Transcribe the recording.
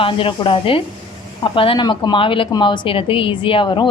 காஞ்சிடக்கூடாது. அப்போ தான் நமக்கு மாவிளக்கு மாவு செய்கிறதுக்கு ஈஸியாக வரும்.